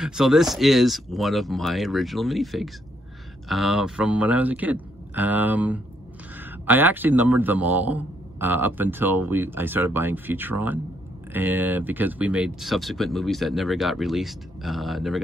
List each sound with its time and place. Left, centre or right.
0.0 s a man's voice: centre